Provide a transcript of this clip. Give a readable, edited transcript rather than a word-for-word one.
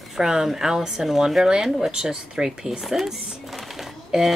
From Alice in Wonderland, which is 3 pieces.